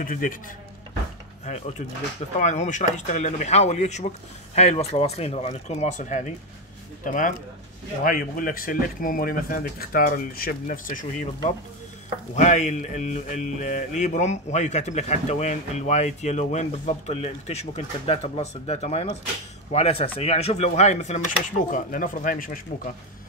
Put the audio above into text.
Detect، هاي auto detect، بس طبعا هو مش راح يشتغل لأنه بيحاول يشبك. هاي الوصلة واصلين، طبعا تكون واصل هذه، تمام. وهي بقول لك select memory، مثلا بدك تختار ال chip نفسه شو هي بالضبط. وهاي ال EEPROM، وهي كاتب لك حتى وين ال white yellow، وين بالضبط اللي تشبك انت ال data plus ال data minus، وعلى أساسه يعني شوف لو هاي مثلا مش مشبوكه، لنفرض هاي مش مشبوكه.